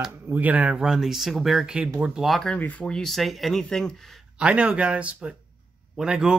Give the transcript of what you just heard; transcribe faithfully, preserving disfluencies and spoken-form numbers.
We're gonna run the single barricade board blocker, and before you say anything, I know, guys, but when I go